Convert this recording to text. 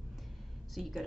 So you go to